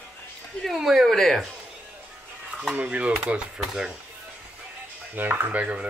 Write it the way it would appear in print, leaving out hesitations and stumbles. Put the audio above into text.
You doing way over there? I'll move you a little closer for a second. Now come back over there.